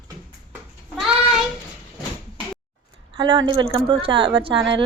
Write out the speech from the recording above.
Hello అండి, welcome to our channel.